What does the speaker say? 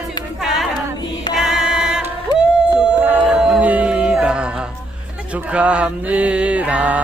축하합니다. 축하합니다.